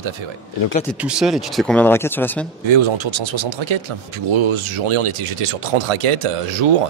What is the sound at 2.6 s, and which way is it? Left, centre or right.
Speech, right.